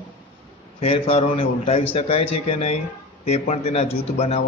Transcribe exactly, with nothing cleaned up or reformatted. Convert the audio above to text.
ફેરફારોને ઉલટાવી શકાય છે કે નહીં તે પણ તેના જૂથ બનાવવા.